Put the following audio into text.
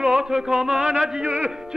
Comme un adieu.